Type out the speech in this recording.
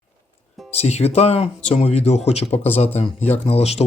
Всіх вітаю! В цьому відео хочу показати, як налаштувати.